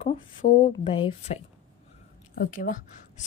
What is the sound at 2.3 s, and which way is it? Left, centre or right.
Speech, left.